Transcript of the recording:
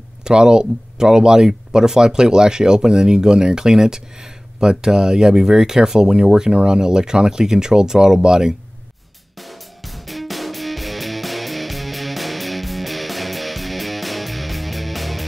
Throttle body butterfly plate will actually open, and then you can go in there and clean it. But yeah, be very careful when you're working around an electronically controlled throttle body.